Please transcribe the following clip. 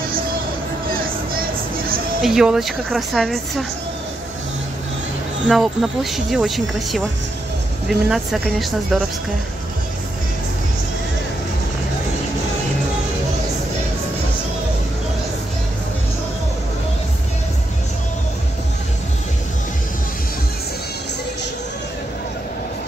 Елочка красавица. На площади очень красиво. Иллюминация, конечно, здоровская.